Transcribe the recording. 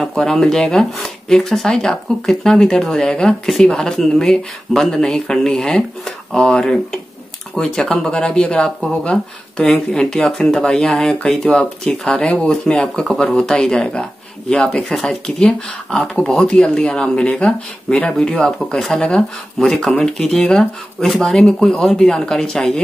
आपको आराम मिल जाएगा। एक्सरसाइज आपको कितना भी दर्द हो जाएगा किसी भी हालत में बंद नहीं करनी है। और कोई जख्म वगैरह भी अगर आपको होगा तो एंटीऑक्सीडेंट दवाइयाँ हैं कई जो आप चीज खा रहे हैं वो उसमें आपका कवर होता ही जाएगा। ये आप एक्सरसाइज कीजिए, आपको बहुत ही जल्दी आराम मिलेगा। मेरा वीडियो आपको कैसा लगा मुझे कमेंट कीजिएगा। इस बारे में कोई और भी जानकारी चाहिए।